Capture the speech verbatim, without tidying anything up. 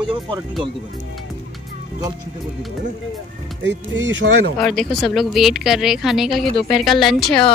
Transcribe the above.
যাবে, পরে একটু জল দিবেন, জল ছিটে করে দিবেন না। এই এই সরাই নাও। और देखो सब लोग वेट कर रहे हैं खाने का कि दोपहर का लंच है।